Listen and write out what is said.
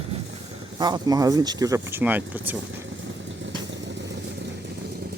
А от магазинчики вже починають працювати.